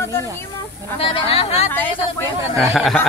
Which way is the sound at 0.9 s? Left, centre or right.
Left.